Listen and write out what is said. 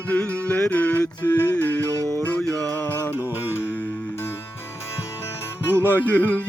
Bülbüller ötüyor uyan oy. Bula gül.